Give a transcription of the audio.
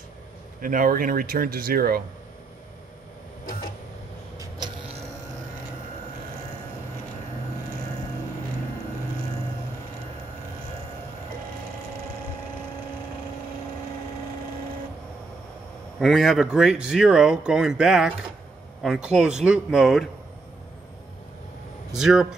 And now we're going to return to zero. And we have a great zero going back on closed loop mode, 0.